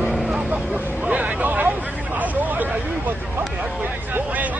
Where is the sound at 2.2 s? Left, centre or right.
Right.